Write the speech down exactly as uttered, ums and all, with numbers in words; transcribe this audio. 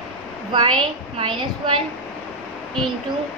Y minus one into.